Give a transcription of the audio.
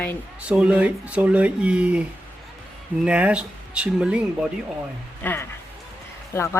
Soleil E Nash Shimmering Body Oil เราก็